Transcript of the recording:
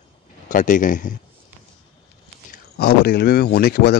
काटे गए हैं। अब रेलवे में होने के बाद।